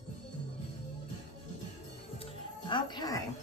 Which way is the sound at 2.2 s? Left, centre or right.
Centre.